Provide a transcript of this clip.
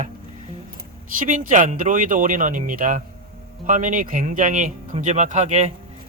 10인치 안드로이드 올인원입니다. 화면이 굉장히 큼지막하게.